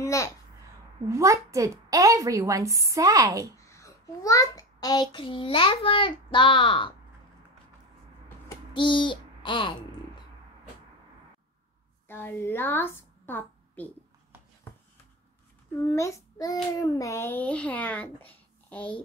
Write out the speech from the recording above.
Sniff. What did everyone say? What a clever dog. The end. The Lost Puppy. Mr. May had a